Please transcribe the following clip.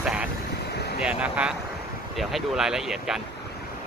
แสน เนี่ยนะคะ เดี๋ยวให้ดูรายละเอียดกัน